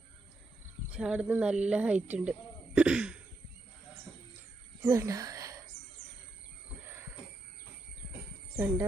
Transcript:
പക്ഷെ അവിടുന്ന് നല്ല ഹൈറ്റ് ഉണ്ട്. ഇതുണ്ടോ? രണ്ടാ.